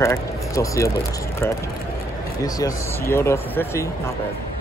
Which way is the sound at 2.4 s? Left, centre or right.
Centre.